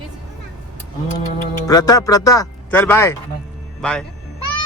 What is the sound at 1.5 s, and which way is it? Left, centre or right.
Speech, centre.